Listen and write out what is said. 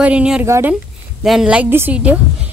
In your garden, then like this video.